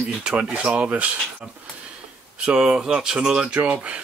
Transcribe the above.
1920s Alvis. So that's another job.